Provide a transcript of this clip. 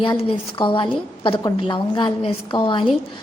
వేసుకోవాలి, 11 లవంగాలు వేసుకోవాలి.